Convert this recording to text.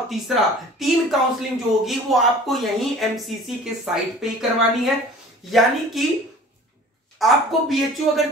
तीसरा, तीन काउंसलिंग जो होगी वो आपको यहीं एमसीसी के साइट पे ही करवानी है। यानी कि आपको बीएचयू अगर